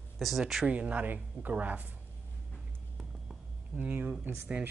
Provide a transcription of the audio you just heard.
This is a tree and not a graph. New instantiate.